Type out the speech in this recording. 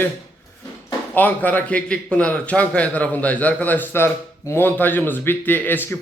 Ankara Keklikpınarı Çankaya tarafındayız arkadaşlar. Montajımız bitti. Eski